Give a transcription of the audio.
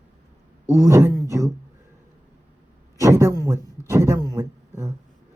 우현주, 최덕문.